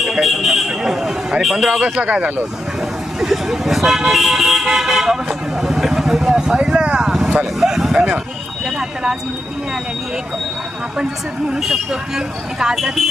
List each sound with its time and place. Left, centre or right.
0.0 s a sound: centre
1.8 s speech: right
3.2 s speech: centre
11.5 s speech: centre